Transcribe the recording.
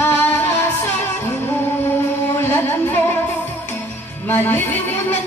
Para sa tulad mo, malilimutan.